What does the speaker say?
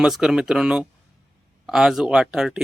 नमस्कार मित्रांनो, आज वाठार.